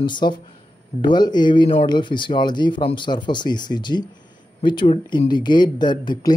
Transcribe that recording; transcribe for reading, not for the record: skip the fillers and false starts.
Of dual AV nodal physiology from surface ECG, which would indicate that the